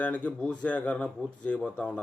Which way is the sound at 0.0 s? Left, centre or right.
Centre.